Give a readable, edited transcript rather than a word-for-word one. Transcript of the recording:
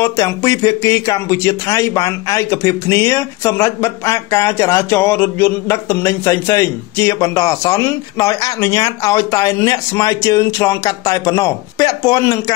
ទាំងពីរភាគីកម្ពុជាថៃបានឯកភាពគ្នាសម្រេចបិទផ្អាកការចរាចរណ៍រថយន្តដឹកទំនិញផ្សេងៗជាបណ្ដោះអាសន្នដោយអនុញ្ញាតឲ្យតែអ្នកស្មើជើងឆ្លងកាត់តែប៉ុណ្ណោះ។ ពាក់ព័ន្ធនឹង